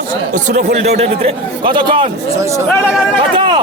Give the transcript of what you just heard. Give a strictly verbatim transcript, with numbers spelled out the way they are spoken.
ছোট ফুলটা ওটার ভিতরে কতক্ষণ কত?